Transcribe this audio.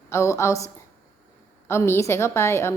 เอาหมีใส่เข้าไปเอา